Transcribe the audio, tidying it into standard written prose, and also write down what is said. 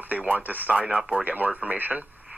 If they want to sign up or get more information?